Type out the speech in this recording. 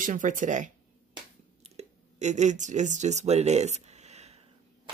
For today. It's just what it is.